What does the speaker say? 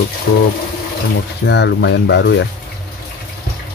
Cukup, maksudnya lumayan baru ya.